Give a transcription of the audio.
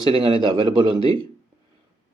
Ceiling అనేది available ఉంది.